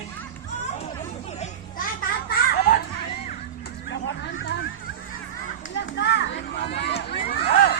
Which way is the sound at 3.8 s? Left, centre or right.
Left.